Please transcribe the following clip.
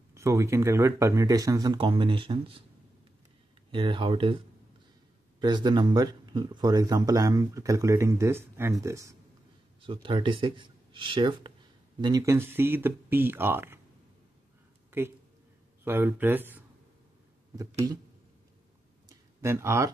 So we can calculate permutations and combinations. Here how it is. Press the number. For example, I am calculating this and this. So 36, shift, then you can see the PR. Okay, so I will press the P, then R.